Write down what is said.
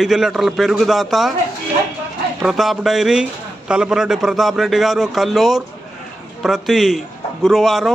5 లీటర్ల పెరుగుదాత ప్రతాప్ డైరీ, తలపరెడ్డి ప్రతాప్ రెడ్డి గారు, కల్లూరు. ప్రతి గురువారం.